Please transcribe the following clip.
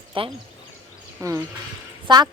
ಸಾಕು.